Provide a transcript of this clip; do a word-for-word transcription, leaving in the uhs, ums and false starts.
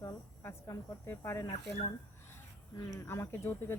কাজকাম করতে পারে না তেমন। আমাকে যৌতুকের।